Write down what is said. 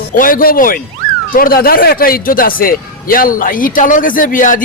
ওই গো বইন, তোর দাদারও একটা ইজ্জত আছে। ইয়াল্লা, ই টালর গেছে বিয়া।